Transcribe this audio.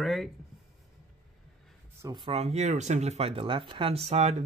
Right. So from here, we simplify the left-hand side of